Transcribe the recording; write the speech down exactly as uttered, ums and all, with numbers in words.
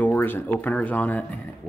Doors and openers on it, and it